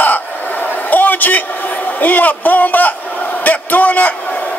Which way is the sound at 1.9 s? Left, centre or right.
Left.